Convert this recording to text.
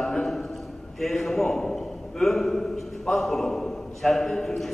تېخىمۇ ئۆم ئىتتىپاق بولۇپ، شەرقىي.